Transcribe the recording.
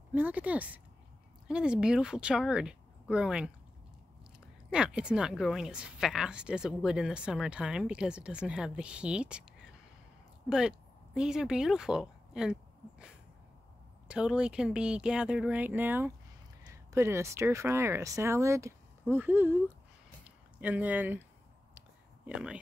I mean, look at this. Look at this beautiful chard growing. Now, it's not growing as fast as it would in the summertime because it doesn't have the heat, but these are beautiful and totally can be gathered right now. Put in a stir fry or a salad. Woohoo! And then, yeah, my